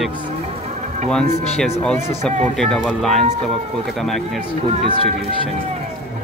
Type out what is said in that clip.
Once she has also supported our Lions Club of Kolkata Magnets food distribution.